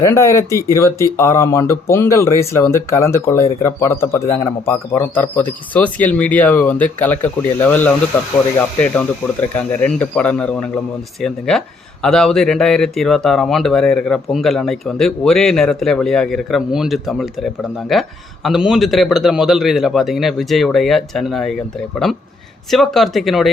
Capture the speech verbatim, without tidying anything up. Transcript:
ரெண்டாயிரத்தி இருபத்தி ஆறாம் ஆண்டு பொங்கல் ரேஸில் வந்து கலந்து கொள்ள இருக்கிற படத்தை பற்றி தாங்க நம்ம பார்க்க போகிறோம். தற்போதைக்கு சோசியல் மீடியாவை வந்து கலக்கக்கூடிய லெவலில் வந்து தற்போதைக்கு அப்டேட்டை வந்து கொடுத்துருக்காங்க ரெண்டு பட நிறுவனங்களும் வந்து சேர்ந்துங்க. அதாவது ரெண்டாயிரத்தி இருபத்தாறாம் ஆண்டு வர இருக்கிற பொங்கல் அன்னைக்கு வந்து ஒரே நேரத்தில் வெளியாகி இருக்கிற மூன்று தமிழ் திரைப்படம் தாங்க. அந்த மூன்று திரைப்படத்தில் முதல் ரீதியில் பார்த்தீங்கன்னா விஜயுடைய ஜனநாயகன் திரைப்படம், சிவகார்த்திகேயனுடைய.